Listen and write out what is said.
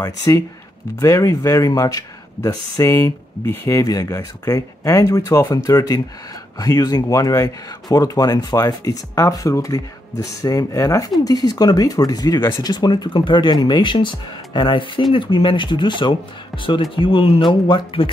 Right, see, very, very much the same behavior, guys, okay? Android 12 and 13 using OneUI 4.1 and 5, it's absolutely the same. And I think this is gonna be it for this video, guys. I just wanted to compare the animations, and I think that we managed to do so, so that you will know what to